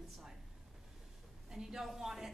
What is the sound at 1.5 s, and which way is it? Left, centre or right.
Speech, centre.